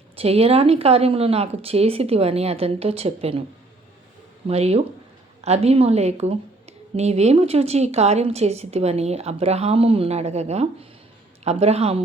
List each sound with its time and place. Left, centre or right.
0.2 s a woman's voice: right
4.4 s a woman's voice: right